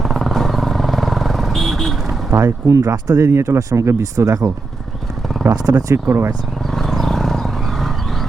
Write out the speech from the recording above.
ভাই কোন রাস্তা দিয়ে নিয়ে চলে আসছে আমাকে বিশ্ব, দেখো রাস্তাটা চেক করো গাইস।